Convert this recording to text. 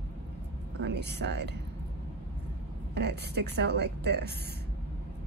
On each side. And it sticks out like this.